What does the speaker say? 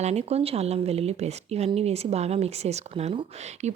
అలానే కొంచెం అల్లం వెల్లుల్లి పేస్ట్ ఇవన్నీ వేసి బాగా మిక్స్ చేసుకున్నాను.